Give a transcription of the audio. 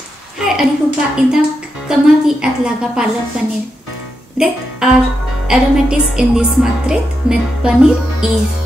Hej allihopa, idag kommer vi att laga palak paneer. Det är aromatiskt indisk maträtt med paneer i.